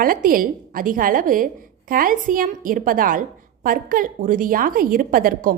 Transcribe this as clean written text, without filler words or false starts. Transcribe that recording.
பழத்தில் அதிக அளவு கால்சியம் இருப்பதால் பற்கள் உறுதியாக இருப்பதற்கும்.